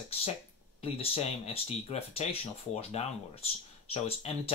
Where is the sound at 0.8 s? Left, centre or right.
Centre.